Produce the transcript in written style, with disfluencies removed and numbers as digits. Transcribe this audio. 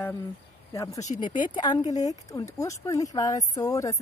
Wir haben verschiedene Beete angelegt und ursprünglich war es so, dass